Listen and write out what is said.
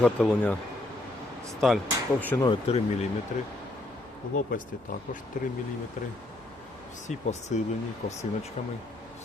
Виготовлення сталь товщиною 3 мм, лопасті також 3 мм. Всі посилені косиночками.